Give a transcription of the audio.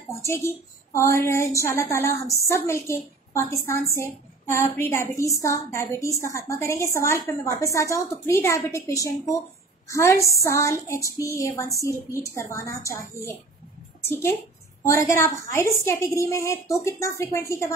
पहुंचेगी और इंशाअल्लाह ताला हम सब मिलके पाकिस्तान से प्री डायबिटीज़ का, डायबिटीज़ का ख़ात्मा करेंगे। सवाल पे मैं वापस आ जाऊँ तो pre diabetic patient को हर साल HbA1c repeat करवाना चाहिए, ठीक है। और अगर आप high risk category में हैं तो कितना फ्रिक्वेंटली करवाना।